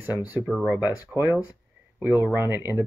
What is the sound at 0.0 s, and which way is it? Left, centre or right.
Speech, centre.